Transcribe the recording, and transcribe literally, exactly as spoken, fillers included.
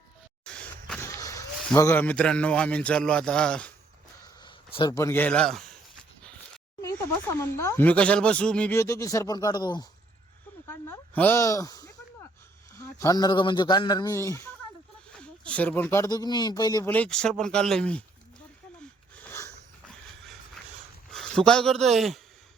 बघा मित्रांनो, आम्ही चाललो आता सरपण घ्यायला. मी इथं बसा म्हणलं. मी कशाला बसू? मी बी येतो की सरपण काढतो. तुम्ही काढणार? हो. मी पण. काढणार का म्हणजे काढणार मी सरपण काढतो की मी. पहिले पहिले एक सरपण काढलंय मी. तू काय करतोय?